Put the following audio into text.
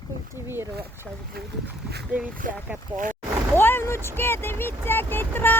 Культивувати зараз буду. Дивіться, яке поле. Ой, внучки, дивіться, який трактор.